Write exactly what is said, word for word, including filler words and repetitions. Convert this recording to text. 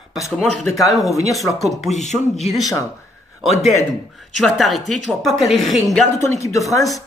Parce que moi, je voudrais quand même revenir sur la composition de Didier Deschamps. Oh, Dedou, tu vas t'arrêter, tu vois pas qu'elle est ringarde de ton équipe de France?